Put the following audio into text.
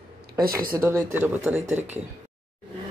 Eu esqueci da leiteira, vou botar a leiteira aqui.